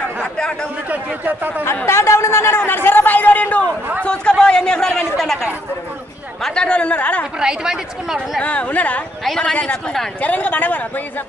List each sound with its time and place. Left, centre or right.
0.4 s speech: centre
0.8 s speech: right
1.9 s a man's voice: left
4.0 s speech: centre
6.4 s speech: centre
7.3 s speech: centre
8.4 s speech: left